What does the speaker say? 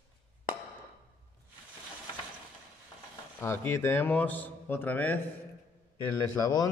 Aquí tenemos otra vez el eslabón.